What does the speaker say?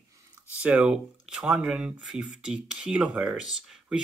So 250 kilohertz, which